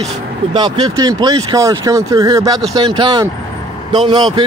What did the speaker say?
About 15 police cars coming through here about the same time. Don't know if